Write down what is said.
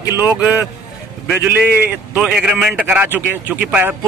कि लोग बिजली तो एग्रीमेंट करा चुके, चूंकि।